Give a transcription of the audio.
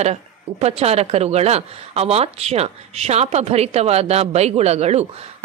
ಉಪಚಾರಕರುಗಳ ಅವಾಚ್ಯ ಶಾಪಭರಿತವಾದ ಬೈಗುಳಗಳು.